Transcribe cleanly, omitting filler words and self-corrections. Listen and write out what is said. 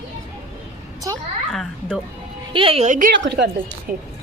దో ఇక ఇగో గిడ ఒకటి కద్దు.